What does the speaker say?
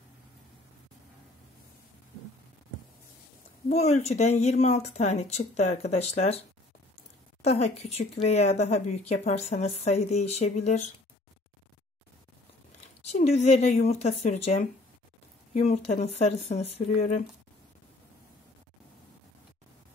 Bu ölçüden 26 tane çıktı arkadaşlar. Daha küçük veya daha büyük yaparsanız sayı değişebilir. Şimdi üzerine yumurta süreceğim. Yumurtanın sarısını sürüyorum.